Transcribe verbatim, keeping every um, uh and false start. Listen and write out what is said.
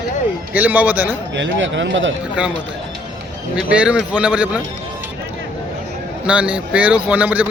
గెలిం బాబోతానా? ఎక్కడ పోతాయి. ఎక్కడ పోతాయి. మీ పేరు, మీ ఫోన్ నెంబర్ చెప్పనా? నా నీ పేరు, ఫోన్ నెంబర్ చెప్పిన.